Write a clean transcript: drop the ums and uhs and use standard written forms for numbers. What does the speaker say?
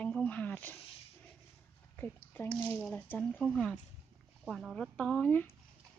Chanh không hạt. Cái chanh này gọi là chanh không hạt. Quả nó rất to nhé.